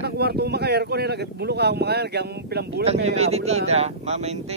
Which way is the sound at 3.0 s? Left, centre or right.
Right.